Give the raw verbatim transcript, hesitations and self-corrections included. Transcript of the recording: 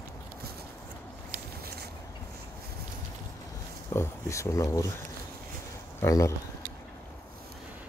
Oh, this one our another.